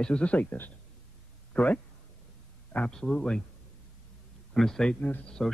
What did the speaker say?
Is a Satanist, correct? Absolutely. I'm a Satanist,